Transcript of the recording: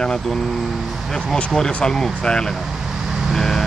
Για να τον έχουμε ως κόρη οφθαλμού, θα έλεγα.